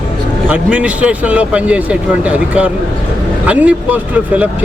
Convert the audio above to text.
అడ్మినిస్ట్రేషన్లో పనిచేసేటువంటి అధికారులు అన్ని పోస్టులు ఫిలప్.